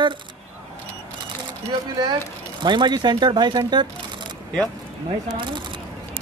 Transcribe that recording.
Three of you left. Mahima ji centre, भाई centre. Here. Mahesh.